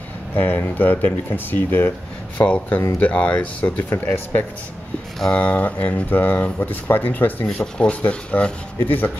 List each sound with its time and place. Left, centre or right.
0.7 s speech: left
2.3 s speech: left
3.9 s speech: left
7.4 s speech: centre
8.7 s speech: left